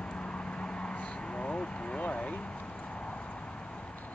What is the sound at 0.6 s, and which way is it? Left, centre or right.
Vehicle, left.